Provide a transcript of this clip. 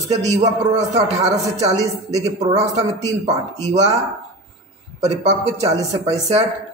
उसके बाद युवा प्रौढ़ावस्था 18 से 40। देखिए प्रौढ़ावस्था में 3 पार्ट, युवा, परिपक्व 40 से 65।